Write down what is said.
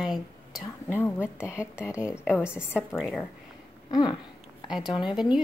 I don't know what the heck that is. Oh, it's a separator. I don't even use.